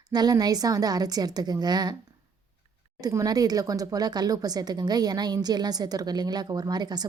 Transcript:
நல்லா நைஸாக வந்து அரைச்சி எடுத்துக்கோங்க. அதுக்கு முன்னாடி இதில் கொஞ்சம் போல் கல் உப்பு சேர்த்துக்குங்க. ஏன்னா இஞ்சி எல்லாம் சேர்த்துருக்கோம் இல்லைங்களா, ஒரு மாதிரி கசப்பு.